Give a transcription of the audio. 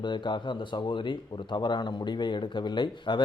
என்பதற்காக அந்த சகோதரி ஒரு தவறான முடிவை எடுக்கவில்லை.